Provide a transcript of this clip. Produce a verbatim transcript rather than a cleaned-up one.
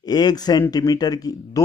एक सेंटीमीटर की दो।